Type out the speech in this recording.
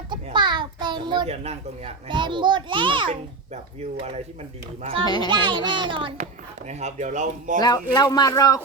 จะเป่าไปหมด แม่เพียรนั่งตรงเนี้ยนะครับ ไปหมดแล้ว มันเป็นแบบวิวอะไรที่มันดีมาก จำไม่ได้แน่นอน นะครับ เดี๋ยวเรามอง เรามารอ